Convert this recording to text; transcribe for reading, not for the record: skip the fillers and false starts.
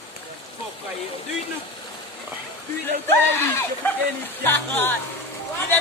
Fuck you. Do it now. Do it like this. You put any.